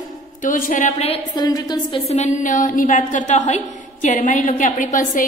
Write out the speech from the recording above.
તો જ્યારે આપણે સિલિન્ડ્રિકલ સ્પેસિમેનની વાત કરતા હોય ત્યારે માની લો કે આપણી પાસે